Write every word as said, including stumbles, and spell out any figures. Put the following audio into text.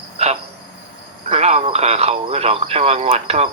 ครับ เล่ามันก็เขาก็ดอกแค่ว่างวดก็